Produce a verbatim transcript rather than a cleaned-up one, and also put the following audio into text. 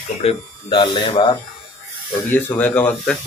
कपड़े डाल रहे हैं बाहर। तो अभी ये सुबह का वक्त है।